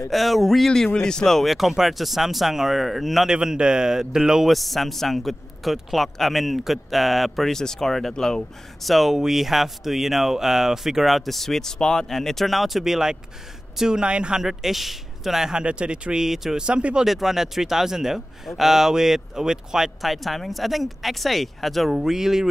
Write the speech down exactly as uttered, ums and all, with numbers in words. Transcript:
Uh, really, really slow uh, compared to Samsung, or not even the, the lowest Samsung could, could clock. I mean, could uh, produce a score that low. So we have to, you know, uh, figure out the sweet spot, and it turned out to be like two nine hundred-ish, to nine hundred thirty-three. To some people did run at three thousand though, Okay. uh, with, with quite tight timings. I think X A has a really,